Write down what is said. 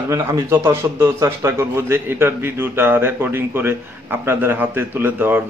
আমি যথাসাধ্য চেষ্টা করব যে এটার ভিডিওটা রেকর্ডিং করে আপনাদের হাতে তুলে দেওয়ার।